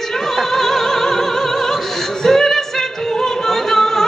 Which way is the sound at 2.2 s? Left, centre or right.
Centre.